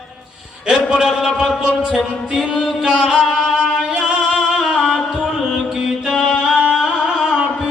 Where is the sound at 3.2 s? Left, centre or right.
Centre.